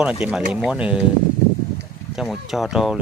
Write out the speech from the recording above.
No ces mam li muab nws coj mus cog rau.